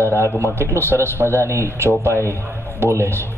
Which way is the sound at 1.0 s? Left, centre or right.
Right.